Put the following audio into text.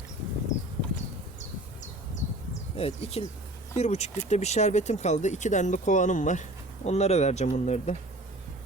Evet, 1,5 litre bir şerbetim kaldı. 2 tane de kovanım var. Onlara vereceğim onları da.